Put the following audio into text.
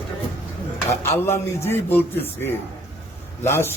আল্লাহ নিজেই বলতেছে।